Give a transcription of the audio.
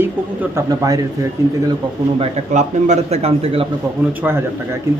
এই কবুতরটা আপনার বাইরের থেকে কিনতে গেলে কখনো বা একটা ক্লাব মেম্বারের থেকে আনতে গেলে আপনার কখনো 6000 টাকা কিনতে।